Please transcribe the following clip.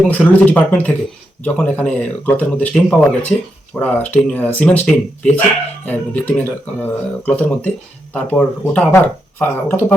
এবং serology department থেকে যখন এখানে ক্লথের মধ্যে স্টেইন পাওয়া গেছে, ওরা সিমেন্ট স্টেইন পেয়েছে ভিকটিমের ক্লথের মধ্যে। তারপর ওটা আবার ওটা তো।